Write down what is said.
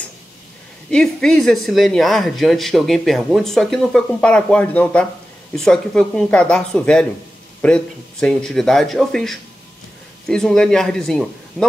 E fiz esse lanyard, antes que alguém pergunte, isso aqui não foi com paracord não, tá? Isso aqui foi com um cadarço velho, preto, sem utilidade. Eu fiz um lanyardzinho.